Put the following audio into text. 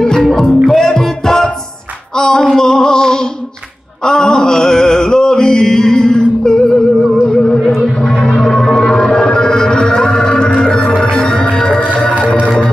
Baby, that's how much I love you.